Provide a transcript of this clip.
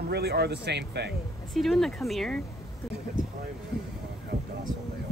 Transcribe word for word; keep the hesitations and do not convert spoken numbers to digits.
Really are the same thing. Is he doing the come here? Like a time limit on how docile they are.